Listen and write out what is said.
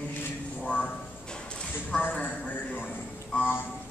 For the program we're doing.